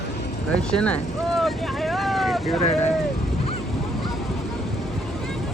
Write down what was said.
काही विषय नाही. राईड आहे.